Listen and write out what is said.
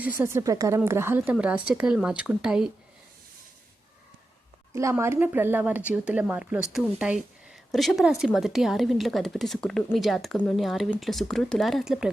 శాస్త్రం ప్రకారం గ్రహాలు తమ రాశిచక్రాలు మార్చుకుంటాయి. ఇలా మారినప్పుడల్లా వారి జీవితంలో మార్పులు వస్తూ ఉంటాయి. వృషభ రాశి మొదటి 6 ఇంట్లకు అధిపతి శుక్రుడు. మీ జాతకంలోని 6 ఇంట్లో శుక్రుడు తులారాశిలో.